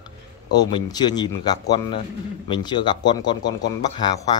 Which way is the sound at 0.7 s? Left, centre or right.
Centre.